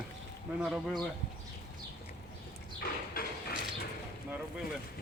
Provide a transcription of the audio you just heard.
Ми наробили.